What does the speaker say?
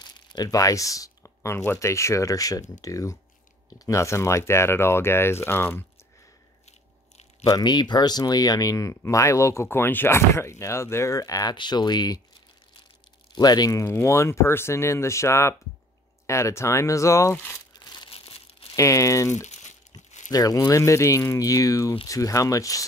advice on what they should or shouldn't do. It's nothing like that at all, guys. But me personally, I mean, my local coin shop right now, they're actually letting one person in the shop at a time is all. And they're limiting you to how much